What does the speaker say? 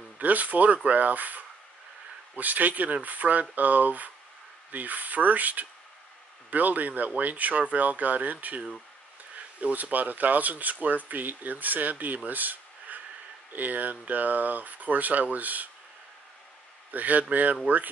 This photograph was taken in front of the first building that Wayne Charvel got into. It was about 1,000 square feet in San Dimas, and of course I was the head man